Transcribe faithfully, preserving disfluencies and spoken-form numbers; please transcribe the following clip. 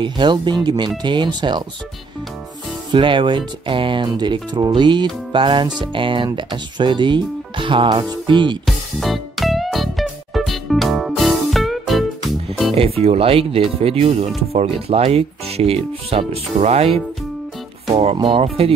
Helping maintain cells, fluid and electrolyte balance, and a steady heartbeat. If you like this video, don't forget like, share, subscribe for more videos.